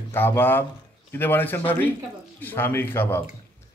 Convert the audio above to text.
কাবাব কি দিয়ে বানিয়েছেন ভাবি? স্বামী কাবাব।